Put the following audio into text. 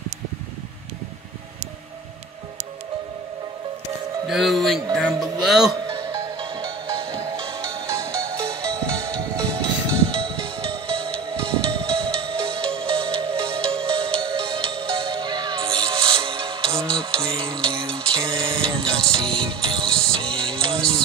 There's a link down below. But when you cannot see.